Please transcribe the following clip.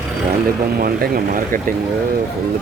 గాంధీ బొమ్మ అంటే ఇంకా మార్కెటింగ్ ఫుల్.